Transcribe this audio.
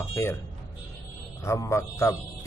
Akhir. Ham maktab.